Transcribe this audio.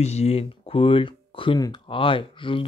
Өзен, көл, күн, ай, жұлдыз.